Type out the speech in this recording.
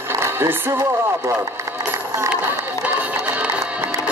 Du Sevoir-Arbre.